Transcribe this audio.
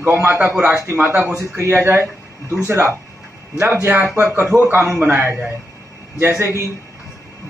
गौ माता को राष्ट्रीय माता घोषित किया जाए। दूसरा, लव जिहाद पर कठोर कानून बनाया जाए, जैसे कि।